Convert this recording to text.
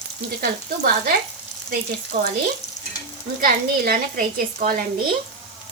ఇంకా కలుపుతూ బాగా ఫ్రై చేసుకోవాలి. ఇంకా అన్నీ ఇలానే ఫ్రై చేసుకోవాలండి.